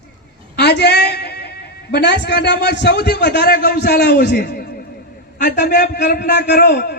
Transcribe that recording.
આજે બનાસકાંઠામાં સૌથી વધારે ગૌશાળાઓ છે. આ તમે કલ્પના કરો.